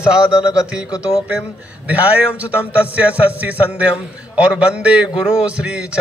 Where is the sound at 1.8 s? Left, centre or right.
Right.